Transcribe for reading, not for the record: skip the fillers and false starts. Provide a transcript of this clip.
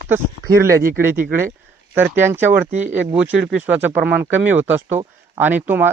फिरल्या इकडे तिकडे, तर त्यांच्यावरती एक गोचिड पिसवाचं प्रमाण कमी होत असतो आणि.